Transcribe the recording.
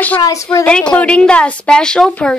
Including the special person.